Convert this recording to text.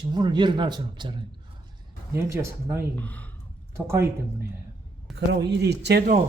문을 열어놔을 수는 없잖아요. 냄새가 상당히 독하기 때문에. 그리고 이 재도.